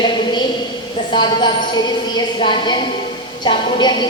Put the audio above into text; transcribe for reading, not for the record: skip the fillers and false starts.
Unni, Prasad Kakkassery, CS Rajan, Chakkodi.